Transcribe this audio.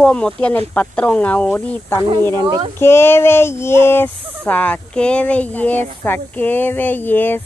Cómo tiene el patrón ahorita, miren, ve, qué belleza, qué belleza, qué belleza.